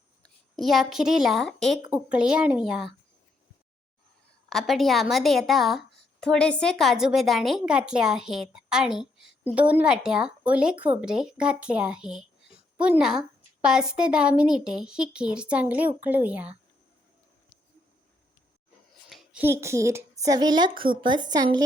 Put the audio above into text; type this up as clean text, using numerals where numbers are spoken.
या खिरीला एक उकळी आणूया. आपण यामध्ये आता थोडेसे काजू बेदाणे घातले आहेत आणि 2 वाट्या ओले खोबरे घातले आहे. पुन्हा 5 ते 10 मिनिटे ही खीर चांगली उकळूया. ही खीर चवीला खूपच चांगली.